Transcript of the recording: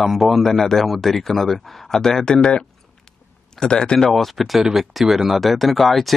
സംഭവം തന്നെ അദ്ദേഹം ഉദ്ധരിക്കുന്നത്. അദ്ദേഹത്തിന്റെ ഹോസ്പിറ്റലിൽ ഒരു വ്യക്തി വരുന്നു. അദ്ദേഹത്തിന് കാഴ്ച.